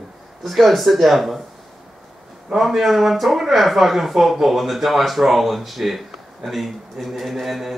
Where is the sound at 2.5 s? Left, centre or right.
Centre.